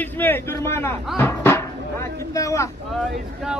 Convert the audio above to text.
में जुर्माना. हाँ, कितना हुआ? इसका?